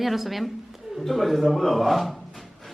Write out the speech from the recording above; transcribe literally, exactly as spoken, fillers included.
Nie rozumiem. No to będzie zabudowa.